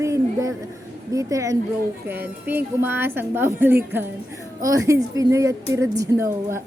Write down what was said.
Green, bitter and broken. Pink, umaasang babalikan. Orange, pinuyat pero ginawa.